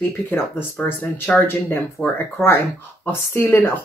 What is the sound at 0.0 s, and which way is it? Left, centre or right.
Speech, left.